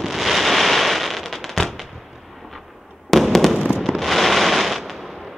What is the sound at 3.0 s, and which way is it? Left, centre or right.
Fireworks, centre.